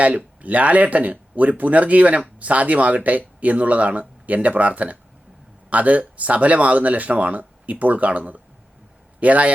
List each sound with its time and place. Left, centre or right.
0.0 s speech: right